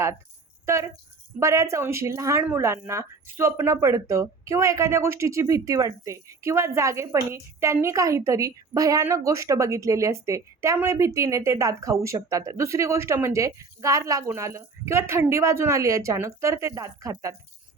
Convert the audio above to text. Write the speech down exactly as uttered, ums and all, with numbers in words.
तर बऱ्याच अंशी लहान मुलांना स्वप्न पडतं किंवा एखाद्या गोष्टीची भीती वाटते किंवा जागेपणी त्यांनी काहीतरी भयानक गोष्ट बघितलेली असते, त्यामुळे भीतीने ते दात खाऊ शकतात. दुसरी गोष्ट म्हणजे गार लागून आलं किंवा थंडी वाजून आली अचानक तर ते दात खातात.